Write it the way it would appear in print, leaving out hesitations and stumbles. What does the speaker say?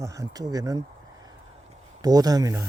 한쪽에는 도담이나.